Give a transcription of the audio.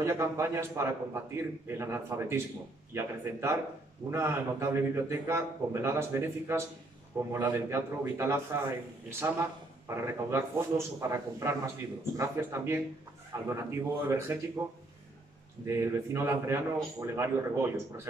Campañas para combatir el analfabetismo y acrecentar una notable biblioteca con veladas benéficas como la del Teatro Vital Aza en Sama para recaudar fondos o para comprar más libros, gracias también al donativo evergético del vecino lampreano Olegario Rebollos, por ejemplo.